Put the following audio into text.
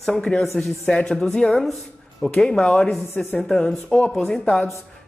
São crianças de 7 a 12 anos, ok? Maiores de 60 anos ou aposentados.